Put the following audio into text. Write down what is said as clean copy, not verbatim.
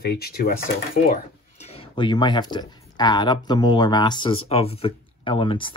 H2SO4. Well, you might have to add up the molar masses of the elements.